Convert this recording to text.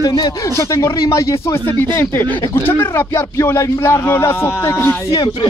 ¿Entendés? Yo tengo rima y eso es evidente. Escúchame rapear piola y Arnold Technic siempre.